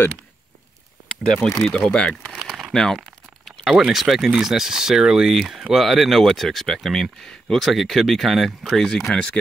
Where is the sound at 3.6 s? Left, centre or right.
Centre.